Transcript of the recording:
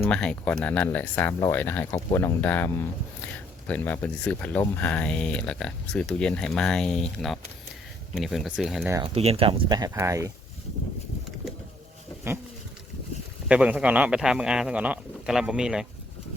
มาให้ก่อนหน้านั้นแหละ 300 นะ ให้ครอบครัวน้องดำ เพิ่นว่าเพิ่นสิซื้อพัดลมให้ แล้วก็ซื้อตู้เย็นให้ใหม่เนาะ มื้อนี้เพิ่นก็ซื้อให้แล้ว ตู้เย็นเก่ามึงสิไปให้ไผ หึ ไปเบิ่งซะก่อนเนาะ ไปถามเบิ่งอาซะก่อนเนาะ กะลาบ่มีเลย